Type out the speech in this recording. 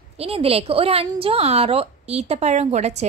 ഇനി ഇതിലേക്ക് ഒരു 5ഓ 6ഓ ഈത്തപ്പഴം കൂടെ